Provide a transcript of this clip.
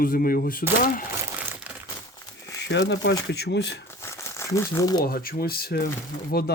Грузимо його сюди. Ще одна пачка, чомусь волога, чомусь вода.